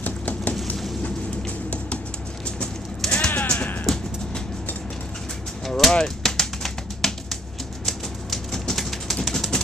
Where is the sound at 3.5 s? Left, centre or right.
Left.